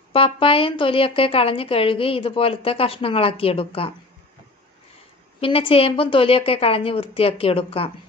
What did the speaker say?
പപ്പായയും തൊലിയൊക്കെ കളഞ്ഞ് കഴുകി ഇതുപോലത്തെ കഷ്ണങ്ങളാക്കിയെടുക്കാം. പിന്നെ ചേമ്പും തൊലിയൊക്കെ കളഞ്ഞ് വൃത്തിയാക്കിയെടുക്കാം.